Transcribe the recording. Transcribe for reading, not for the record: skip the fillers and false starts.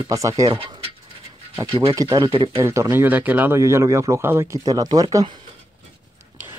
Pasajero. Aquí voy a quitar el tornillo de aquel lado. Yo ya lo había aflojado y quité la tuerca.